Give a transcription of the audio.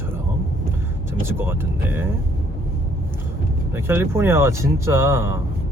처럼 재밌을 것 같은데. 네, 캘리포니아가 진짜.